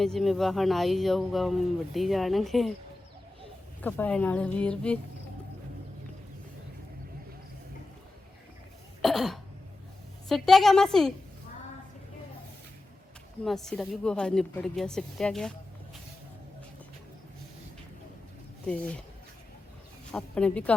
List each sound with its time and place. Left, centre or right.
0.0 s speech: centre
3.8 s speech: centre
9.0 s cough: centre
10.2 s speech: centre
13.4 s speech: centre
20.1 s speech: centre